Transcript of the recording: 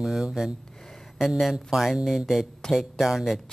Move, and then finally they take down the